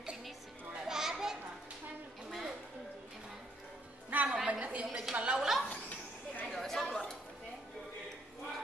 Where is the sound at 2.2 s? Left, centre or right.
Centre.